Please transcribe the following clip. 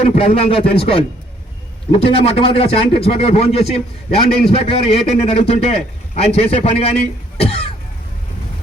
ప్రజలందరూ తెలుసుకోవాలి. ముఖ్యంగా మొట్టమొదటిగా శానిటరీ ఇన్స్పెక్టర్ గారు ఫోన్ చేసి ఏమంటే ఇన్స్పెక్టర్ గారు ఏంటని నేను అడుగుతుంటే ఆయన చేసే పని కానీ.